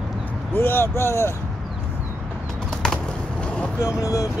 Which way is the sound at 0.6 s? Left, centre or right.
Left.